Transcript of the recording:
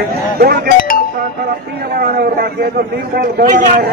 2 wicket के नुकसान पर अब 3 ओवर आने और बाकी है, तो न्यू बॉलर आए हैं।